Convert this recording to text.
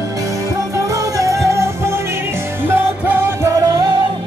心が空っぽになったら。